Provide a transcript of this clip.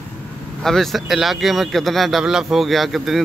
अब इस इलाके में कितना डेवलप हो गया, कितनी।